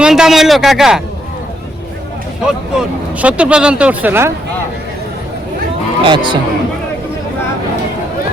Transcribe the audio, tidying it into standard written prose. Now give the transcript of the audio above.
কেমন দাম হইলো কাকা? 70 পর্যন্ত উঠছে না? আচ্ছা।